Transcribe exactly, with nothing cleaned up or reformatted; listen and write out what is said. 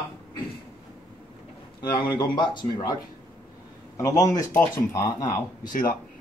Now I'm going to go back to my rag, and along this bottom part now, you see that?